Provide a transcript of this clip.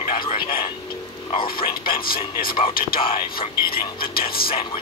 Matter at hand. Our friend Benson is about to die from eating the death sandwich.